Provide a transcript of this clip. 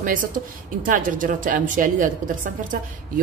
Samaysato intaa jarjarato aa mushaalidaada ku darsan karta.